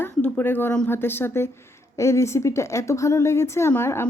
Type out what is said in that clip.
দুপুরে গরম ভাতের সাথে এই রেসিপিটা এত ভালো লেগেছে আমার।